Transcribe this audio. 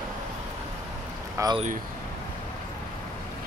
Ali.